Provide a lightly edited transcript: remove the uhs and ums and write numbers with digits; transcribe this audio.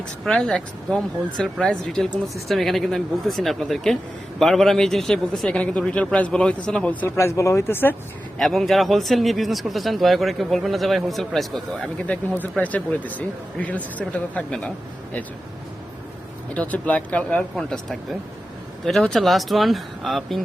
Price, একদম wholesale price, retail কোনো system এখানে কিন্তু আমি বলতেছি না আপনাদেরকে। বারবার আমি এই জিনিসটাই বলতেছি, এখানে কিন্তু রিটেল প্রাইস বলা হইতেছে না, হোলসেল প্রাইস বলা হইতেছে। এবং যারা হোলসেল নিয়ে বিজনেস করতে চান, দয়া করে কেউ বলবেন না যে ভাই হোলসেল প্রাইস কত। আমি কিন্তু একদম হোলসেল প্রাইসটাই বলে দিচ্ছি, রিটেল সিস্টেম এটা তো থাকবে না। এই যে এটা হচ্ছে black colour contrast থাকবে। তো এটা হচ্ছে last one, pink.